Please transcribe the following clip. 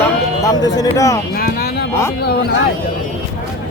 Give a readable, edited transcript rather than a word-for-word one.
দাম দিয়েছেন এটা? না না না, না।